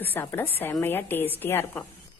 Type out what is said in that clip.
சாப்பிட செம்மையாக டேஸ்டியாக இருக்கும்.